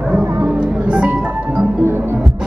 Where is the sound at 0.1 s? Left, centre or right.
Right.